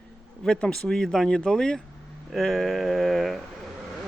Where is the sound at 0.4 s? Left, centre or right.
Centre.